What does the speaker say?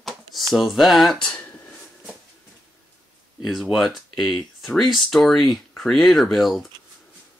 So that is what a 3-story creator build